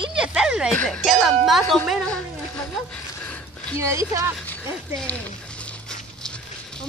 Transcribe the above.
India, me dice, que habla más o menos en español. Y me dice, va,